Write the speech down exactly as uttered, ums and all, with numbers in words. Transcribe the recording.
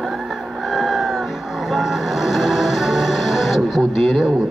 O poder é outro.